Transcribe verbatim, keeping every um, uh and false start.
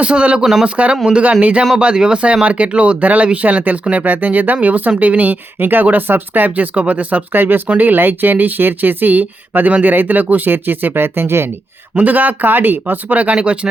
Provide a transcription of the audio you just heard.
సోదరులకు నమస్కారం. ముందుగా నిజామాబాద్ వ్యవసాయ మార్కెట్లో ధరల విషయాలను తెలుసుకునే ప్రయత్నం చేద్దాం. వ్యవసాయం టీవీని ఇంకా కూడా సబ్స్క్రైబ్ చేసుకోకపోతే సబ్స్క్రైబ్ చేసుకోండి, లైక్ చేయండి, షేర్ చేసి పది మంది రైతులకు షేర్ చేసే ప్రయత్నం చేయండి. ముందుగా కాడి పసుపు రకానికి వచ్చిన.